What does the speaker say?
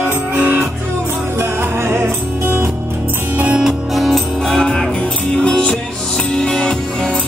I can keep chasing.